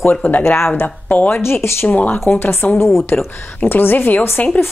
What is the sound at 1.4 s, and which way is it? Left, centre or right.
Speech, left.